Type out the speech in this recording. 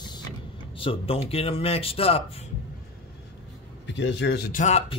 So don't get them mixed up, because there's a top